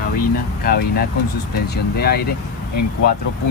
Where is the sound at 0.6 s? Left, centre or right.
Left.